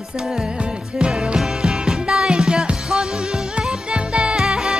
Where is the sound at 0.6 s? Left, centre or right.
Right.